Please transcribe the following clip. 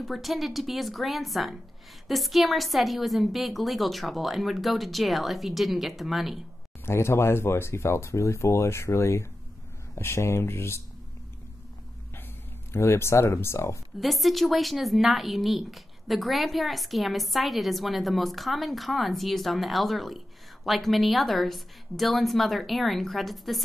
Pretended to be his grandson. The scammer said he was in big legal trouble and would go to jail if he didn't get the money. I could tell by his voice he felt really foolish, really ashamed, just really upset at himself. This situation is not unique. The grandparent scam is cited as one of the most common cons used on the elderly. Like many others, Dylan's mother, Erin, credits the